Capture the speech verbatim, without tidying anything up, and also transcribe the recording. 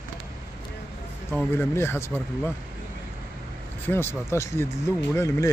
طوموبيله مليحة تبارك الله، ألفين وسبعطاش، اليد الأولى المليح.